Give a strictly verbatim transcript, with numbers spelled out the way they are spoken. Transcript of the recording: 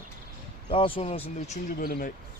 Daha sonrasında üçüncü bölüme.